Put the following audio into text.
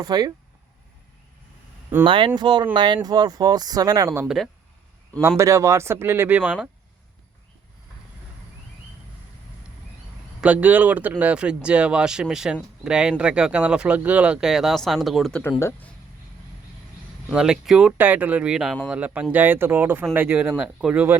5949447 ആണ് number. Number വാട്സപ്പിൽ ലഭ്യമാണ്. പ്ലഗുകൾ കൊടുത്തിട്ടുണ്ട്. Fridge, washing machine, ഗ്രൈൻഡറൊക്കെ നല്ല പ്ലഗുകളൊക്കെ യഥാസ്ഥാനത്ത് കൊടുത്തിട്ടുണ്ട്. നല്ല ക്യൂട്ടായിട്ടുള്ളൊരു വീടാണ്. നല്ല പഞ്ചായത്ത് റോഡ് ഫ്രണ്ടേജ് വരുന്ന കൊഴുവൽ.